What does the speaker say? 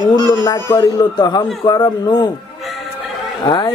उ लो ना करी लो तो हम करब नु। आय।